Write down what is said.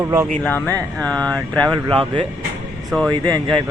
Vlog இல்லாமல் travel vlog. So இது enjoy.